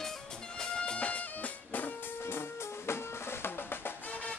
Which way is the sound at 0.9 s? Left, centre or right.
Left.